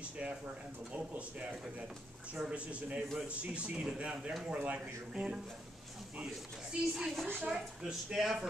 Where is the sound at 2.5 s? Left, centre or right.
Right.